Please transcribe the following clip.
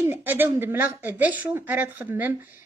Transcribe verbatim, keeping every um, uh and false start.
هذا ندملغ ذا شو راه تخدمم.